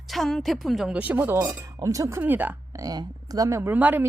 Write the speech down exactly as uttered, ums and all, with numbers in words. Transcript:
창 대품 정도 심어도 엄청 큽니다. 예. 그 다음에 물마름이.